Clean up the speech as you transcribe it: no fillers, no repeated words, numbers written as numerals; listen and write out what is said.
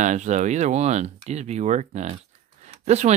Knives, though. Either one. These be work knives. This one.